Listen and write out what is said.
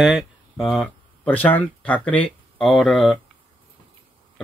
है प्रशांत ठाकरे और।